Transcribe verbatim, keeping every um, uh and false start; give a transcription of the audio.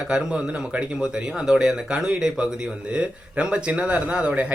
கரும்பை வந்து நம்ம கடிக்கும் போது தெரியும், அதோடைய அந்த கணு இடை பகுதி வந்து ரொம்ப சின்னதாக இருந்தால் அதோடைய.